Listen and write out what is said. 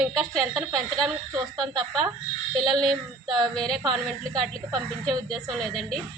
ఇంకా స్ట్రెంత్ని పెంచడానికి చూస్తాం తప్ప పిల్లల్ని వేరే కాన్వెంట్లకి వాటికి పంపించే ఉద్దేశం లేదండి.